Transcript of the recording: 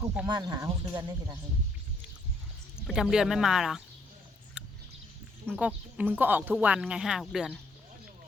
กูประมาณ5-6 เดือนนี่สินะ ประจำเดือนไม่มาเหรอ มึงก็ออกทุกวันไง5-6 เดือน